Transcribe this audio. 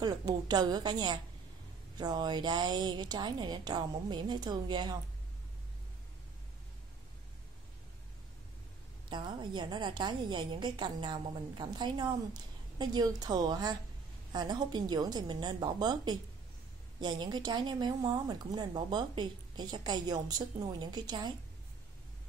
Cái luật bù trừ á cả nhà. Rồi đây, cái trái này nó tròn mũm mĩm thấy thương ghê không? Đó, bây giờ nó ra trái như vậy, những cái cành nào mà mình cảm thấy nó dư thừa ha, nó hút dinh dưỡng thì mình nên bỏ bớt đi. Và những cái trái nó méo mó mình cũng nên bỏ bớt đi để cho cây dồn sức nuôi những cái trái.